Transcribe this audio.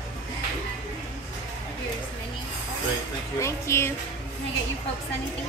Here's menu. Great, thank you. Thank you. Can I get you folks anything?